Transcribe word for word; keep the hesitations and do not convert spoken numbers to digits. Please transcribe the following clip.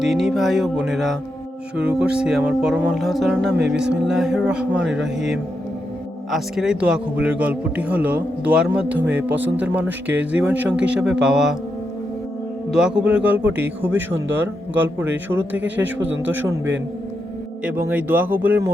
দিনী ভাই ও বোনেরা, শুরু করছি আমার পরম আল্লাহ তাআলার নামে, বিসমিল্লাহির রহমানির রহিম। আজকের এই দোয়া কবুলের গল্পটি হলো দোয়ার মাধ্যমে পছন্দের মানুষকে জীবনসঙ্গী হিসেবে পাওয়া। দোয়া কবুলের গল্পটি খুবই সুন্দর। গল্পটি শুরু থেকে শেষ পর্যন্ত শুনবেন এবং এই দোয়া কবুলের।